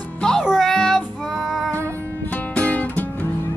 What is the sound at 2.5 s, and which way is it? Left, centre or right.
Music, centre.